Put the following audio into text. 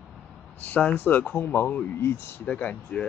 山色空蒙雨亦奇的感觉。